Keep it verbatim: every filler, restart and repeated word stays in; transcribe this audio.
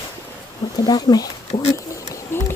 มันจะได้ไหมอุ้ยนี่นี่นี่